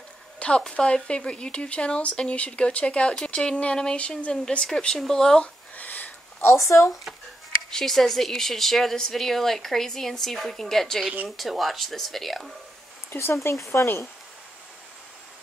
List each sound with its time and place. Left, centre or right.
0.4 s speech: centre
5.4 s a sound: left
6.4 s speech: left
7.7 s a woman's voice: centre
13.3 s speech: left